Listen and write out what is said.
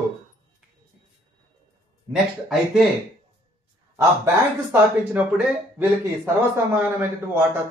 Next అయితే ఆ bank స్థాపించినప్పుడే వీళ్ళకి సర్వసమానమైనటువంటి వాటా.